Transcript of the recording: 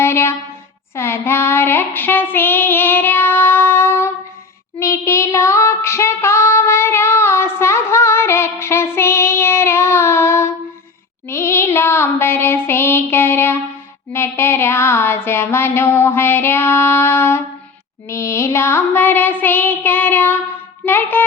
సదా రక్షసేయరా. నిటిలాక్ష కావరా సదా రక్షసేయరా. నీలాంబరశేఖర నటరాజ మనోహర. నీలాంబరశేఖర నట.